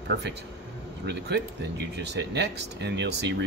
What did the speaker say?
Perfect. Really quick, then you just hit next and you'll see